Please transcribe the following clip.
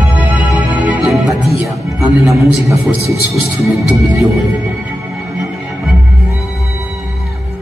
L'empatia ha nella musica forse il suo strumento migliore.